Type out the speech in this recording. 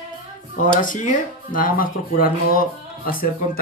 Ahora sigue, nada más procurar no hacer contacto.